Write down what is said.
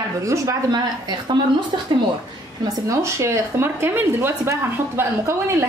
البريوش بعد ما اختمر نص اختمار، ما سيبناهوش اختمار كامل. دلوقتي بقى هنحط بقى المكون اللي.